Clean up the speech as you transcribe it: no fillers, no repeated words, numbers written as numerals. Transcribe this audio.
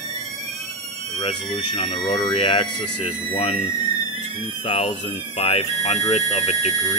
The resolution on the rotary axis is 1/2500th of a degree.